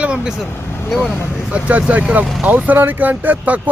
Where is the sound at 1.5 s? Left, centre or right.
Right.